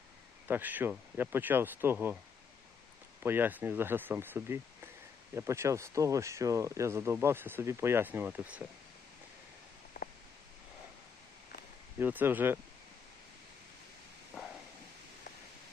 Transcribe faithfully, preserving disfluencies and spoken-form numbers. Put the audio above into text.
Так що, я почав з того, пояснюю зараз сам собі, я почав з того, що я задовбався собі пояснювати все. І оце вже.